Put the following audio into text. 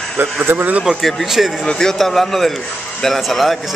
Lo estoy poniendo porque el pinche Disnutivo está hablando de la ensalada que se